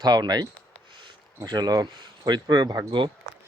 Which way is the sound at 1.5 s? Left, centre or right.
Right.